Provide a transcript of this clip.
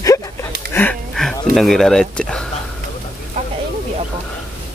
Seneng kira receh. Pakai ini bi apa?